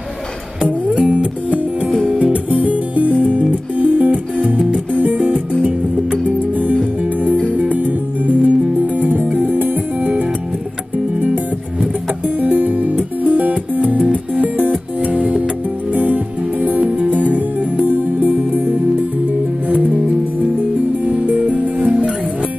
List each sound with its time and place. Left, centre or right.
0.7 s music: right
12.4 s music: right
17.8 s music: right